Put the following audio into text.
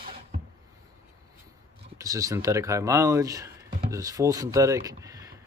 This is synthetic high mileage. This is full synthetic.